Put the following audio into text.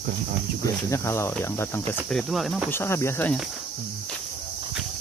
Kurang tahu juga. Biasanya kalau yang datang ke spiritual emang pusaka biasanya.